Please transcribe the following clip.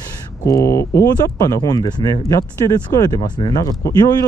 こう、大雑把な本ですね。やっつけで作られてますね。なんかこう、いろいろ。